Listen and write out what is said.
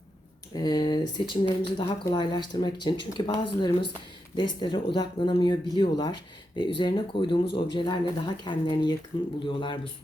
Seçimlerimizi daha kolaylaştırmak için. Çünkü bazılarımız destelere odaklanamıyor biliyorlar ve üzerine koyduğumuz objelerle daha kendilerini yakın buluyorlar bu.